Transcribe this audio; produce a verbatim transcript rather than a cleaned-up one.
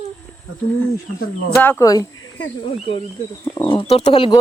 তুমি যাও কই? ও, তোর তো খালি।